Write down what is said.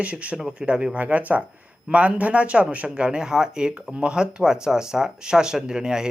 शिक्षण व क्रीडा विभागाचा मानधनाच्या अनुषंगाने हा एक महत्त्वाचा असा शासन निर्णय आहे.